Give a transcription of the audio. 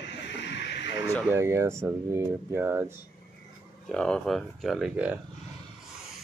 लेके आ गया सब्जी, प्याज, क्या और क्या लेके आया।